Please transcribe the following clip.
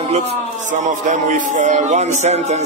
Some of them with one sentence.